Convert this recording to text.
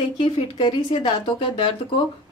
देखिए, फिटकरी से दांतों के दर्द को